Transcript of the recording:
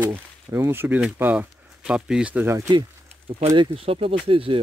Vamos subindo aqui pra pista já aqui. Eu parei aqui só pra vocês verem.